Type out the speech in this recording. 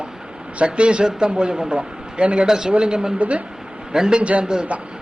சக்தியும் சேர்த்து தான் பூஜை பண்ணுறோம். ஏன்னு கேட்டால் சிவலிங்கம் என்பது ரெண்டும் சேர்ந்தது தான்.